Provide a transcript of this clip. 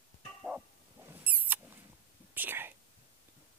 PK.